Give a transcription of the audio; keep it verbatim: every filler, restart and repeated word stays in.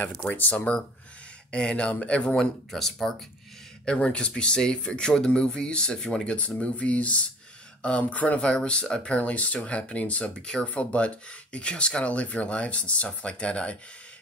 Have a great summer. And um, everyone, Jurassic Park, everyone just be safe. Enjoy the movies if you want to go to the movies. Um, coronavirus apparently is still happening, so be careful. But you just gotta live your lives and stuff like that. I.